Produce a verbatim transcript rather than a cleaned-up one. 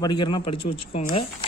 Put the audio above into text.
படிக்கிறேன்னா படித்து வச்சுக்கோங்க.